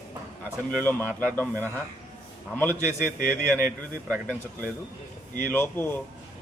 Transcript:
అసెంబ్లీలో మాట్లాడడం మినహా అమలు చేసే తేదీ అనేటిది ప్రకటించట్లేదు. ఈలోపు.